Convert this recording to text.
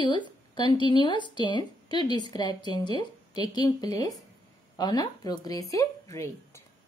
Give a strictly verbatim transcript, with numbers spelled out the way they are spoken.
Use continuous tense to describe changes taking place on a progressive rate.